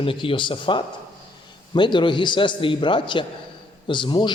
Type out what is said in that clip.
Йосафат, ми, дорогі сестри і браття, зможемо.